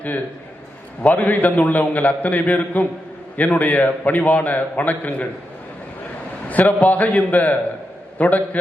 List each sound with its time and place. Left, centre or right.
1.0 s a man's voice: left
6.5 s a man's voice: left